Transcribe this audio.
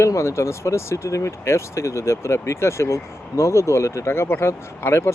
মানি ট্রান্সফারের city remit apps থেকে যদি আপনারা বিকাশ এবং নগদ ওয়ালেটে টাকা পাঠান, 2.5।